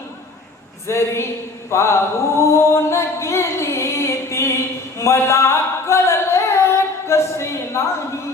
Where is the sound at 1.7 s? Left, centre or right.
Left.